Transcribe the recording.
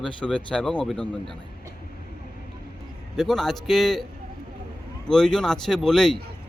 শুভেচ্ছা এবং অভিনন্দন জানাই। দেখুন, আজকে প্রয়োজন আছে বলেই।